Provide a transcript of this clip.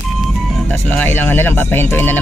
Tapos mga ilang ano lang, papahintuin na.